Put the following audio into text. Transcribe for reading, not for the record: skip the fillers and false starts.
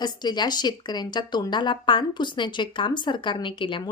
असलेल्या शेतकऱ्यांच्या तोंडाला पान पुसण्याचे काम सरकारने केल्यामुळे.